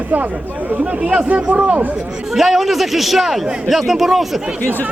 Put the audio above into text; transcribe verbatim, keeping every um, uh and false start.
Розумієте, я з ним боровся. Я його не захищаю. Я з ним боровся.